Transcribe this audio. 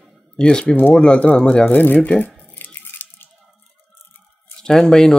USB மோடில் அழுத்தினா அது மாதிரி ஆகுது. Mute stand பைன்னு.